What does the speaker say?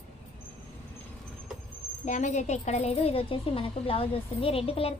Damage అయితే ఎక్కడ లేదు. ఇది వచ్చేసి మనకు బ్లౌజ్ వస్తుంది. Red colour.